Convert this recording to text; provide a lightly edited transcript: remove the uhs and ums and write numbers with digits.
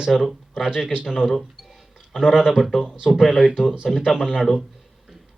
ಸರು, ರಾಜೇಶ್ ಕೃಷ್ಣನ್ ಅವರು, ಅನುರಾಧ ಭಟ್ಟು, ಸುಪ್ರಿಯ ಲೋಹಿತ್, ಸಮಿತಾ ಮಲ್ನಾಡು.